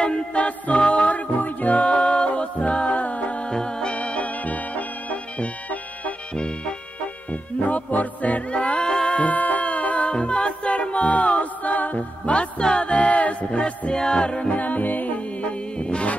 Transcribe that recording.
Sientas orgullosa, no por ser la más hermosa vas a despreciarme a mí.